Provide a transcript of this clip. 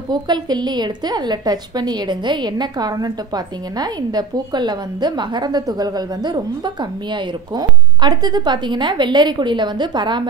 பூக்கள் கிள்ளி எடுத்து அதில் டச் பண்ணி எடுங்க. என்ன காரணம்ட்டு பார்த்தீங்கன்னா இந்த பூக்களில் வந்து மகரந்த துகள்கள் வந்து ரொம்ப கம்மியாக இருக்கும். அடுத்தது பார்த்தீங்கன்னா வெள்ளரி கொடியில் வந்து பராமரிப்பு.